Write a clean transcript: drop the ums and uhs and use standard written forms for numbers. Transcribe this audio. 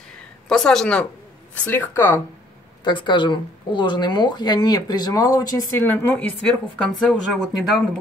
Посажена в слегка, так скажем, уложенный мох. Я не прижимала очень сильно. Ну и сверху в конце уже вот недавно,